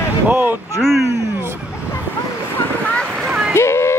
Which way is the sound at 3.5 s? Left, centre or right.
Left.